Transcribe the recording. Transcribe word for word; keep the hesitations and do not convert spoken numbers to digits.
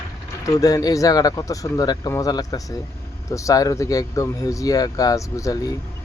তো দেখেন এই জায়গাটা কত সুন্দর একটা মজা লাগতেছে। তো চারিদিকে একদম সেউজীয়া গাছ গুজালি।